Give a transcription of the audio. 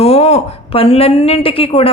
పనులన్నింటికీ కూడా.